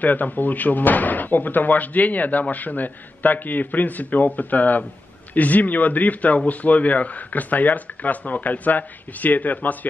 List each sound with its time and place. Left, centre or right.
0.0 s speech: left